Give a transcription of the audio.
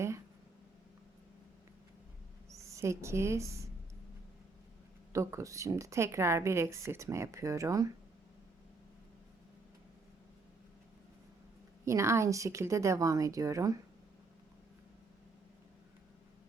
8, 9. Şimdi tekrar bir eksiltme yapıyorum. Yine aynı şekilde devam ediyorum.